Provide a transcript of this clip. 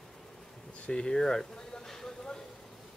You can see here I